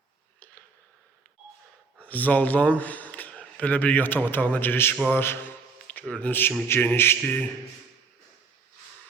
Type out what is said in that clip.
Zaldan belə bir yataq otağına giriş var. Gördüyünüz kimi genişdir.